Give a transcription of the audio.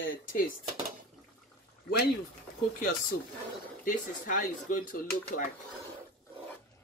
Taste. When you cook your soup, this is how it's going to look like.